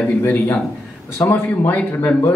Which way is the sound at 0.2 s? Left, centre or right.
Left.